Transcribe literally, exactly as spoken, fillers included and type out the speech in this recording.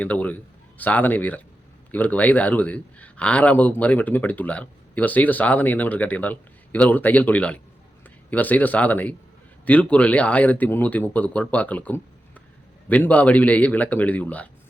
என்ற ஒரு சாதனை வீரர். இவருக்கு வயது அறுபது. ஆறாம் வகுப்பு வரை மட்டுமே படித்துள்ளார். இவர் செய்த சாதனை என்னவென்று கேட்டீர்கள், இவர் ஒரு தையல் தொழிலாளி. இவர் செய்த சாதனை, திருக்குறளிலே ஆயிரத்தி முந்நூற்றி முப்பது குறட்பாக்களுக்கும் வெண்பா வடிவிலேயே விளக்கம் எழுதியுள்ளார்.